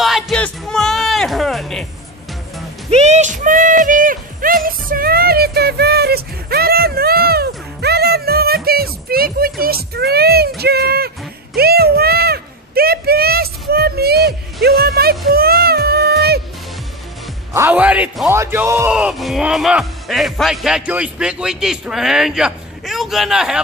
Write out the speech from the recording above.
Are just my honey. Vixe Maria, I'm sorry, Tavares. I don't know. I can speak with a stranger. You are the best for me. You are my boy. I already told you, woman, if I catch you speak with the stranger, you're gonna have.